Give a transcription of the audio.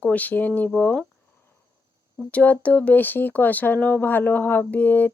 কষিয়ে নিব। যত বেশি কষানো ভালো হবে।